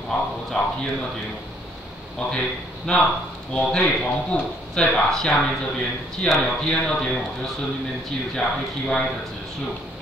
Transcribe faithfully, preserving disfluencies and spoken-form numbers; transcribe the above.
好，我找 P M 二点五，OK，那我可以同步再把下面这边，既然有 P M 二点五，就顺便记录下 A Q I 的指数。